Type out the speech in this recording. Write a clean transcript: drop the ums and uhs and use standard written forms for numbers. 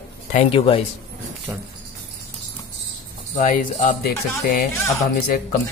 Thank you guys. Guys आप देख सकते हैं अब हम इसे।